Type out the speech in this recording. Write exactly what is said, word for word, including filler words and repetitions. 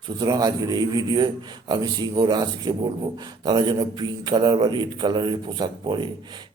সুতরাং আজকের এই ভিডিওয়ে আমি সিংহ রাশিকে বলবো, তারা যেন পিঙ্ক কালার বা রেড কালারের পোশাক পরে।